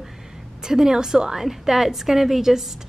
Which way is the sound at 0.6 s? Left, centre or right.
Centre.